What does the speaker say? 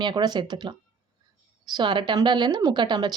கூட சேர்த்துக்கலாம். ஸோ அரை டம்ளர்லேருந்து முக்கால் டம்ளர்.